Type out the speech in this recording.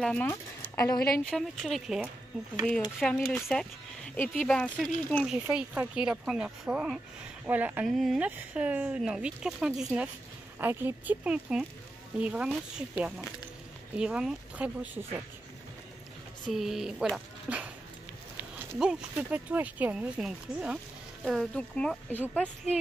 La main. Alors il a une fermeture éclair, vous pouvez fermer le sac. Et puis ben, celui dont j'ai failli craquer la première fois, hein, voilà, à 9, non, 8,99 avec les petits pompons. Il est vraiment superbe, hein. Il est vraiment très beau ce sac. C'est voilà. Bon, je peux pas tout acheter à Noz non plus, hein. Donc moi, je vous passe les